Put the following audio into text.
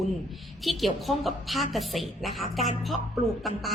ที่เกี่ยวข้องกับภาคเกษตรนะคะ การเพาะปลูกต่าง